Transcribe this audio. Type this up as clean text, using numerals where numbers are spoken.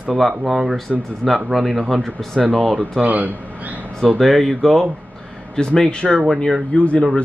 A lot longer since it's not running 100% all the time. So there you go. Just make sure when you're using a